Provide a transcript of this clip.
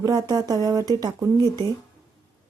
आता तव्यावरती टाकून घेते.